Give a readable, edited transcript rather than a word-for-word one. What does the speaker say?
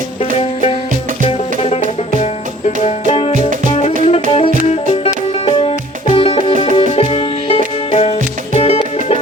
(no speech)